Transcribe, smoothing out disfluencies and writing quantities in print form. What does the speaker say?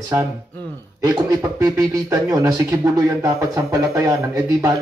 Eh kung ipagpipilitan nyo na si Quiboloy ang dapat sampalatayanan, eh di bali.